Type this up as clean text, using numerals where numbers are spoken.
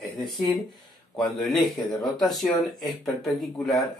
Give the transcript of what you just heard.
Es decir, cuando el eje de rotación es perpendicular